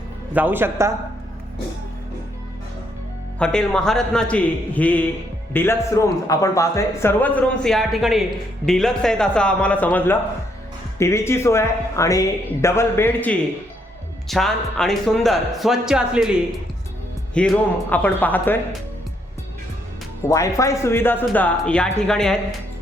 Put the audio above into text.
जाऊ शकता. हॉटेल महारत्नाची ही deluxe rooms आपण पाहतोय. सर्वच रूम्स या ठिकाणी डिलक्स आहेत असं आम्हाला समजलं. टीव्हीची सोय आहे आणि डबल बेडची छान आणि सुंदर स्वच्छ असलेली ही रूम आपण पाहतोय. वायफाय सुविधासुद्धा या ठिकाणी आहेत.